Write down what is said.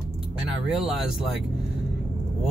And I realized, like,